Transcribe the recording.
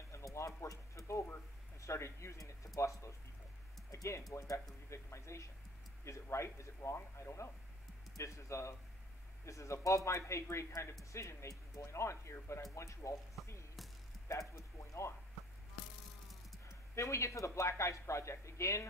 And the law enforcement took over and started using it to bust those people. Again, going back to revictimization. Is it right? Is it wrong? I don't know. This is above my pay grade kind of decision making going on here, but I want you all to see that's what's going on. Then we get to the Black Ice Project. Again,